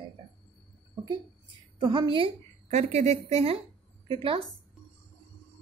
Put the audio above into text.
Okay, तो हम ये करके देखते हैं। Okay class.